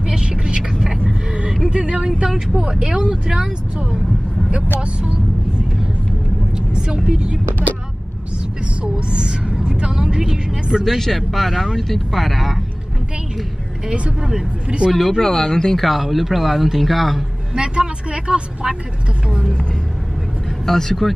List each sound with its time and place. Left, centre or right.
0.0 s vehicle: centre
1.7 s speech: right
7.1 s speech: right
8.8 s a sound: right
10.2 s vehicle: centre
11.0 s speech: centre
13.8 s speech: right
14.9 s speech: centre
15.8 s speech: centre
17.6 s speech: right
20.6 s speech: centre